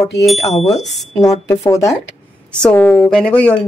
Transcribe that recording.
48 hours, not before that. So whenever you'll